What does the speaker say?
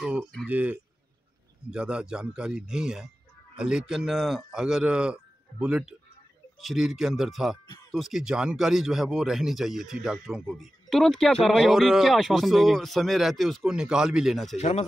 तो मुझे ज़्यादा जानकारी नहीं है, लेकिन अगर बुलेट शरीर के अंदर था तो उसकी जानकारी जो है वो रहनी चाहिए थी डॉक्टरों को भी। तुरंत क्या कार्रवाई होगी, क्या आश्वासन देंगे? समय रहते उसको निकाल भी लेना चाहिए।